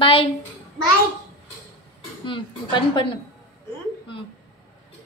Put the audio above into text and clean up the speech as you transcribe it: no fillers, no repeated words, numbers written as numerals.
பாய். பாய். பண்ணு பண்ணு. ம்.